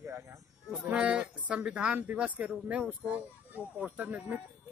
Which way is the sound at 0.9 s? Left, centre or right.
Centre.